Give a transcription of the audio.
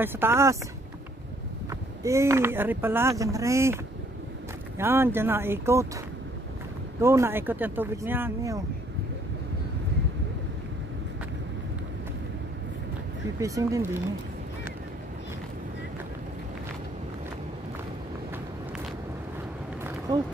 Sa taas. Eh, ari pala, ganre. Yan, dyan na ikot. Doon naikot yung tubig niyan. Niyo. Pipising din din. Oh.